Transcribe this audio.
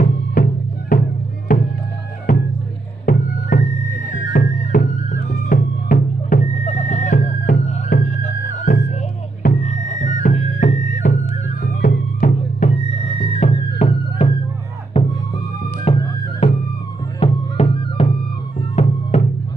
(no speech)